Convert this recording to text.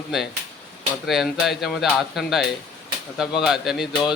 नाही, मात्र यांचा याच्यामध्ये हातखंडा आहे. आता बघा, त्यांनी जवळ.